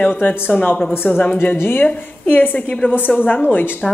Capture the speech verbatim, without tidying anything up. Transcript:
É o tradicional para você usar no dia a dia e esse aqui para você usar à noite, tá?